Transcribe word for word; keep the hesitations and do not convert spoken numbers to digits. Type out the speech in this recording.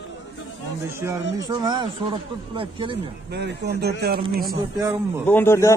On besh yarim ming so'm, ha, so'rab turib pul olib keling. Belki o'n to'rt yarim ming so'm. o'n to'rt yarim bu. Bu o'n to'rt yarim.